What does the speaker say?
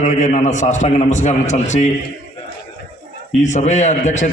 ಗಳಿಗೆ ನನ್ನ ಸಾಷ್ಟಾಂಗ ನಮಸ್ಕಾರ ಸಲ್ಲಿಸಿ, ಈ ಸಭೆಯ ಅಧ್ಯಕ್ಷತೆ.